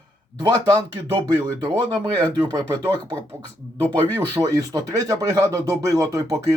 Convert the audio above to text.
Два танки добили дронами. Ендрю Перпеток доповів, що і 103-я бригада добила той покинутий.